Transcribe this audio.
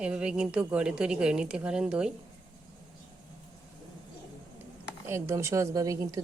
এভাবে কিন্তু ঘরে তৈরি করে নিতে পারেন দই, একদম সহজভাবে কিন্তু।